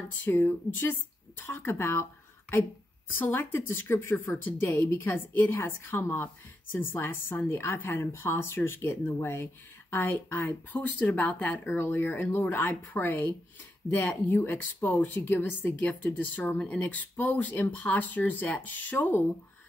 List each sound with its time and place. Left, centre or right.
0.2 s a woman's voice: left
3.1 s a woman's voice: left